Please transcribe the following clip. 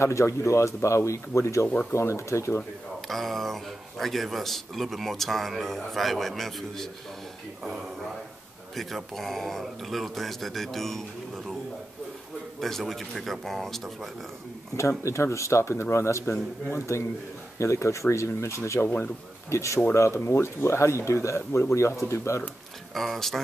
How did y'all utilize the bye week? What did y'all work on in particular? I gave us a little bit more time to evaluate Memphis, pick up on the little things that they do, little things that we can pick up on, stuff like that. In terms of stopping the run, that's been one thing that Coach Freeze even mentioned that y'all wanted to get shored up. I mean, how do you do that? What do y'all have to do better? Staying